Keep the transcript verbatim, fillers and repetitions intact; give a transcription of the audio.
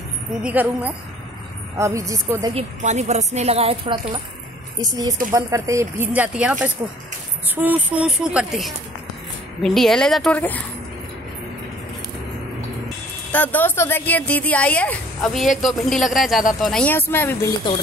दीदी का रूम है अभी, जिसको देखिए पानी बरसने लगा है थोड़ा थोड़ा, इसलिए इसको बंद करते, ये भीग जाती है ना तो इसको सू सू सू करती है। भिंडी है ले जा तोड़ के। तो दोस्तों देखिए दीदी आई है, अभी एक दो भिंडी लग रहा है, ज्यादा तो नहीं है उसमें, अभी भिंडी तोड़।